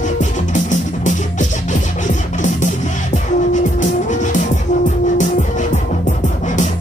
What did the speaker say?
(no speech)